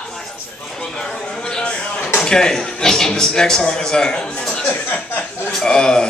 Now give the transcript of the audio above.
Okay, this next song is